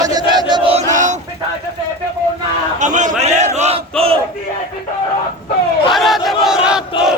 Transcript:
যেতে দেব না। বৃথা যেতে দেব না। আমার ভাইয়ের রক্ত। দিয়েছি তো রক্ত। আরো দেব রক্ত।